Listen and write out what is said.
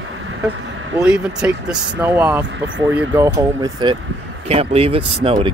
We'll even take the snow off before you go home with it. Can't believe it snowed.